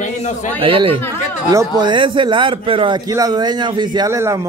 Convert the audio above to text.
Nayeli, lo podés celar, pero aquí la dueña oficial es la